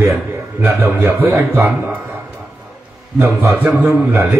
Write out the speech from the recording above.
Là đồng nghiệp với anh Toán. Đồng vào Trang Hưng là lễ.